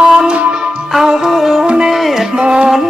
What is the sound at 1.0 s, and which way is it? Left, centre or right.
Music, centre.